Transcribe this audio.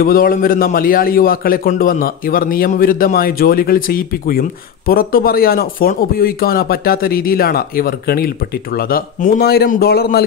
20ഓളം വരുന്ന മലയാളി യുവാക്കളെ കൊണ്ടുവന്ന് ഇവർ നിയമവിരുദ്ധമായ ജോലികൾ ചെയ്യിപ്പിക്കുകയും പുറത്തു പറയാനോ ഫോൺ ഉപയോഗിക്കാനോ പറ്റാത്ത രീതിയിലാണ് ഇവർ കെണിയിൽപ്പെട്ടിട്ടുള്ളത്. $3000.